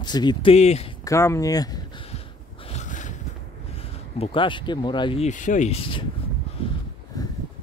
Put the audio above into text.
Цветы, камни, букашки, муравьи, все есть.